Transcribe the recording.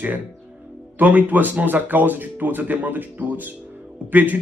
Toma em tuas mãos a causa de todos, a demanda de todos, o pedido.